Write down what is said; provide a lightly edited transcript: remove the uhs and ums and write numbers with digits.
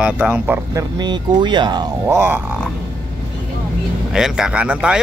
Ata ang partner ni Kuya. Wow. Ayan, kakanan tayo.